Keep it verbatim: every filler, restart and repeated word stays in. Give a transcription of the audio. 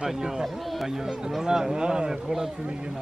Baina, baina nola, nola mejoratzen.